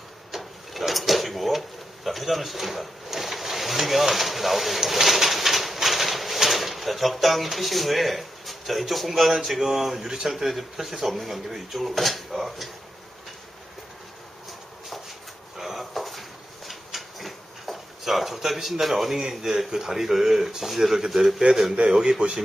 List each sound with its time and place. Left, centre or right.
0.3 s drawer open or close: centre
2.0 s speech: centre
4.8 s bird: centre
7.4 s speech: centre
10.0 s speech: centre
10.4 s speech: centre
15.5 s a sound: centre
19.7 s speech: centre
21.8 s speech: right